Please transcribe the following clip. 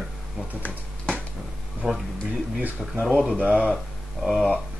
Вот тут вот вроде бы близко к народу, да.